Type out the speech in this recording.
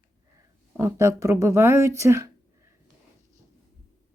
Отак пробиваються.